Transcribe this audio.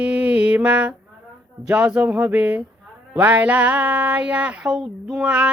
মা জজম হবে। ওয়ালা ইয়াহুদ্দু।